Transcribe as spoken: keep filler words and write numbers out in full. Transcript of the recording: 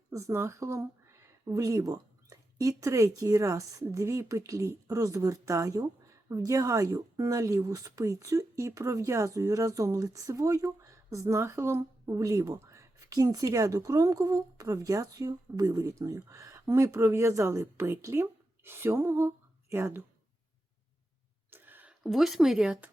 з нахилом вліво. І третій раз дві петлі розвертаю, вдягаю на ліву спицю і пров'язую разом лицевою з нахилом вліво. В кінці ряду кромкову пров'язую виворітною. Ми пров'язали петлі сьомого ряду. Восьмий ряд.